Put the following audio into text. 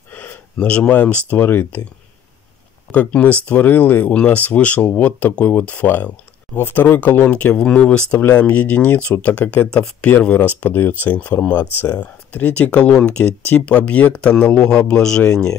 Нажимаем «Створити». Как мы створили, у нас вышел вот такой вот файл. Во второй колонке мы выставляем единицу, так как это в первый раз подается информация. В третьей колонке тип объекта налогообложения.